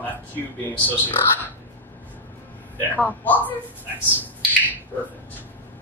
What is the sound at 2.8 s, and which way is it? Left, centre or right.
Speech, left.